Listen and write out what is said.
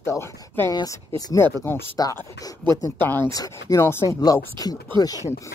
Though, fans, it's never gonna stop with them things. You know what I'm saying? Los keep pushing.